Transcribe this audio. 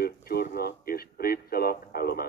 Csorna és Répcelak állomás.